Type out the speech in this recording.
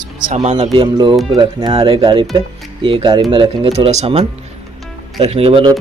सामान अभी हम लोग रखने आ रहे हैं गाड़ी पे, ये गाड़ी में रखेंगे थोड़ा सामान, रखने के बाद और।